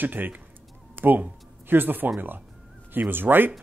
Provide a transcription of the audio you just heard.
Should take. Boom. Here's the formula. He was right.